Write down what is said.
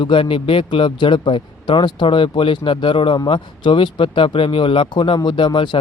જુગારની બે ક્લબ ઝડપાઈ. ત્રણ સ્થળોએ પોલીસના દરોડામાં 24 પત્તા પ્રેમીઓ લાખોના મુદ્દામાલ સાથે.